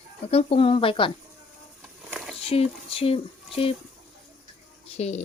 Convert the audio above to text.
เอาเครื่องปรุงลงไปก่อน ชืบ ชืบ ชืบ โอเค